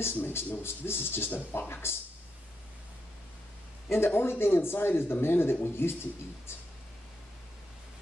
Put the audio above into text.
This makes no sense. This is just a box. And the only thing inside is the manna that we used to eat.